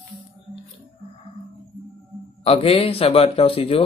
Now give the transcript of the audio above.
Oke, sahabat Kaos Hijau.